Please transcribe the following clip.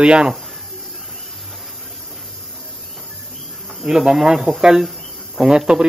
Mediano. Y los vamos a enroscar con esto primero.